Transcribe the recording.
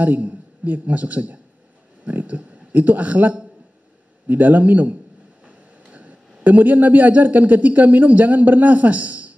Dia masuk saja. Nah itu akhlak di dalam minum. Kemudian Nabi ajarkan ketika minum jangan bernafas.